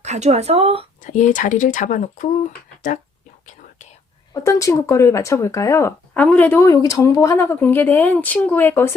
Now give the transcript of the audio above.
가져와서 얘 자리를 잡아놓고 짝 이렇게 놓을게요. 어떤 친구 거를 맞춰볼까요? 아무래도 여기 정보 하나가 공개된 친구의 것을.